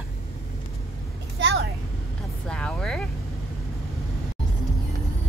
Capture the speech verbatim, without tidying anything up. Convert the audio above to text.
A flower. A flower?